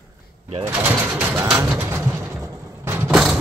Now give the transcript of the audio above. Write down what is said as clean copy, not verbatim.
Ya dejaron a su van.